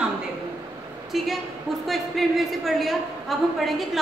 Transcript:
नाम दे दूँ, ठीक है। उसको एक्सप्लेन वे से पढ़ लिया। अब हम पढ़ेंगे।